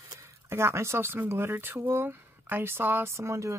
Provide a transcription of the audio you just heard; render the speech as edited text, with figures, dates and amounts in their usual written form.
I got myself some glitter tulle. I saw someone do a